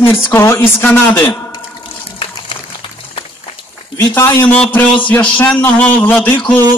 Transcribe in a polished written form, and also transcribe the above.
Мірського із Канади. Вітаємо преосвященного владику